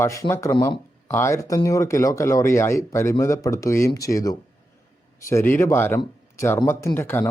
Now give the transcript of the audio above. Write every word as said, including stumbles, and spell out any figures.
ഭക്ഷണക്രമം ആയിരത്തഞ്ഞൂറ് കിലോ കലോറിയായി പരിമിതപ്പെടുത്തുകയും ചെയ്തു. ശരീരഭാരം, ചർമ്മത്തിൻ്റെ കനം.